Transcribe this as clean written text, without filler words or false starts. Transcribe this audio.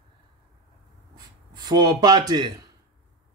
For party.